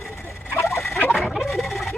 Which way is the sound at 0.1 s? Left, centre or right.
Left.